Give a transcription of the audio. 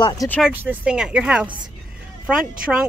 Lot to charge this thing at your house. Front trunk.